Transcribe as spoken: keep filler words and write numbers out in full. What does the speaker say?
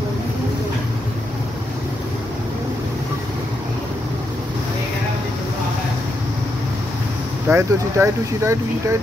Tight to tight to tight to tight.